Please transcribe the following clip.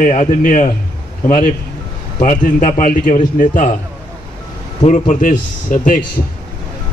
आदरणीय हमारे भारतीय जनता पार्टी के वरिष्ठ नेता, पूर्व प्रदेश अध्यक्ष।